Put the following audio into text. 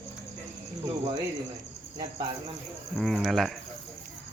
ลูกบอกได้ดิเลยยัดปากมัน นั่นแหละ